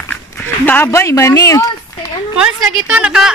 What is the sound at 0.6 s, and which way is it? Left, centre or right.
Speech, centre.